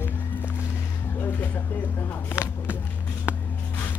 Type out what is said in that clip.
Ay, kasakit ang hawak ko.